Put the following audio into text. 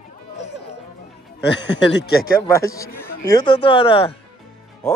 Ele quer que abaixe. Viu, Todora? Ó.